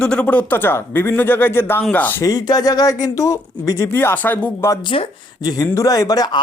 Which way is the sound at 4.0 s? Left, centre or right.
Left.